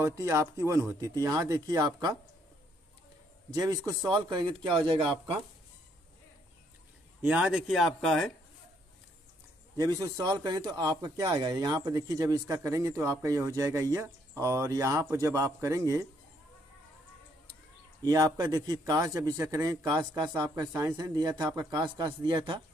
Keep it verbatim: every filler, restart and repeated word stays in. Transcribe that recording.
होती आपकी वन होती। तो यहाँ देखिए आपका जब इसको सॉल्व करेंगे तो क्या हो जाएगा आपका, यहाँ देखिए आपका है, जब इसको सॉल्व करेंगे तो आपका क्या आएगा, यहाँ पर देखिए जब इसका करेंगे तो आपका ये हो जाएगा ये, और यहाँ पर जब आप करेंगे ये आपका देखिए कास, जब इसे करेंगे कास कास आपका साइन साइन दिया था, आपका कास कास दिया था।